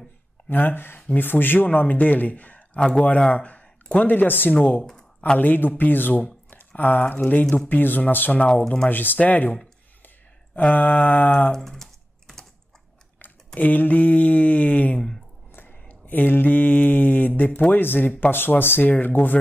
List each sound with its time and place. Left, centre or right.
0.5 s a man's voice: left
2.8 s speech: centre
3.2 s a man's voice: left
11.5 s typing: centre
13.6 s a man's voice: left
15.5 s a sound: left
17.4 s a man's voice: left